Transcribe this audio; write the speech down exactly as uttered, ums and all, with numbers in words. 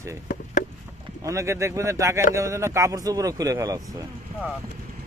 অনেকে দেখবেন যে টাকা ইনকামের জন্য কাপড় চোপড়ও খুলে ফেলাচ্ছে। হ্যাঁ।